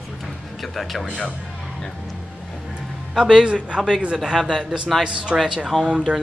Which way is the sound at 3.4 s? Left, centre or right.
Right.